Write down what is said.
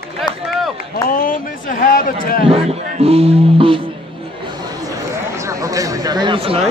Home is a habitat. Okay, we got.